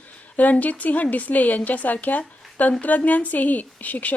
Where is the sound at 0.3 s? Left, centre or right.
Left.